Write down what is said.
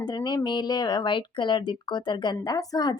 ಅಂದ್ರೆ ಮೇಲೆ ವೈಟ್ ಕಲರ್ದು ಇಟ್ಕೋತಾರೆ ಗಂಧ. ಸೊ ಅದು.